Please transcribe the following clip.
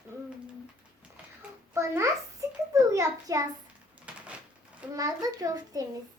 Bana sıkı yapacağız. Bunlar da çok temiz.